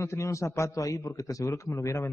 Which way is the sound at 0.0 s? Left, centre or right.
Left.